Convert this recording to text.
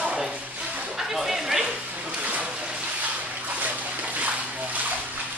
I can stand, ready?